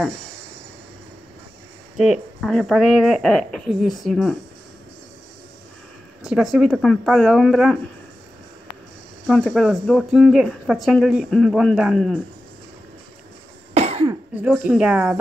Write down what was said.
Che a mio parere è fighissimo. Si va subito con palla ombra contro quello Slowking, facendogli un buon danno. Slowking ha